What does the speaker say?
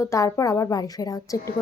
তারপর আবার বাড়ি ফেরা হচ্ছে একটু।